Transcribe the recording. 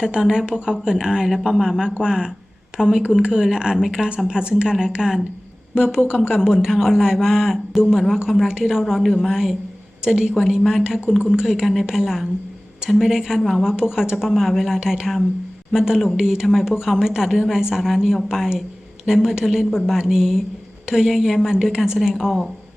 แต่ตอนแรกพวกเขาเขินอายและประหม่ามากกว่า เพราะไม่คุ้นเคยและอาจไม่กล้าสัมผัสซึ่งกันและกัน เมื่อผู้กำกับบ่นทางออนไลน์ว่า ดูเหมือนว่าความรักที่เร่าร้อนหรือไม่ จะดีกว่านี้มากถ้าคุณคุ้นเคยกันในภายหลัง ฉันไม่ได้คาดหวังว่าพวกเขาจะประหม่าเวลาถ่ายทำ มันตลกดีทำไมพวกเขาไม่ตัดเรื่องไร้สาระนี้ออกไป และเมื่อเธอเล่นบทบาทนี้ เธอแยกแยะมันด้วยการแสดงออก